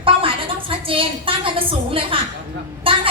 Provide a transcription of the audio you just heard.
เป้าหมายเราต้องชัดเจน ตั้งให้มันสูงเลยค่ะ ตั้งให้